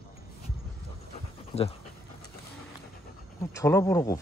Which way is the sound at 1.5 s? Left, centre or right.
Left.